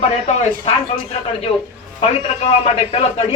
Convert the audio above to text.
રહેતા હોય સ્થાન પવિત્ર કરજો. પવિત્ર કરવા માટે પેલો તળિયા.